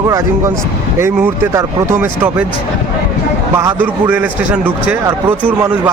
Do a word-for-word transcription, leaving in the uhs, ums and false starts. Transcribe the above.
আজিমগঞ্জ এই মুহূর্তে তার প্রথম stoppage Bahadurpur rail station ঢুকছে, আর প্রচুর মানুষ।